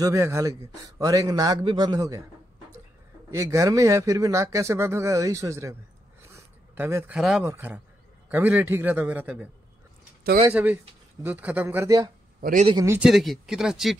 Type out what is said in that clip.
जो भी है खा लेंगे। और एक नाक भी बंद हो गया, ये गर्मी है फिर भी नाक कैसे बंद हो गया वही सोच रहे हैं। तबीयत खराब और खराब, कभी नहीं ठीक रहता मेरा तबीयत। तो गाइस अभी दूध खत्म कर दिया। और ये देखिए नीचे देखिए कितना चीट।